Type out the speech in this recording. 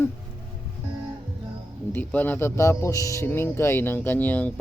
Hindi pa natatapos si Mingkay ng kanyang